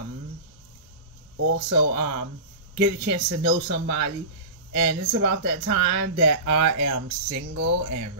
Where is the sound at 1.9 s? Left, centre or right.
Right.